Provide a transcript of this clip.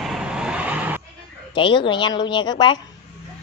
Chạy rất là nhanh luôn nha các bác.